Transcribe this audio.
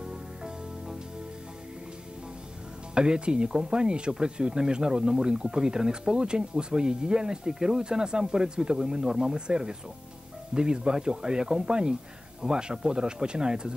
Авіаційні компанії, що працюють на міжнародному ринку повітряних сполучень, у своїй діяльності керуються насамперед світовими нормами сервісу. Девіз багатьох авіакомпаній «Ваша подорож починається з